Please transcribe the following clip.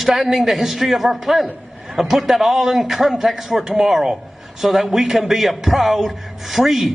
Understanding the history of our planet and put that all in context for tomorrow so that we can be a proud, free.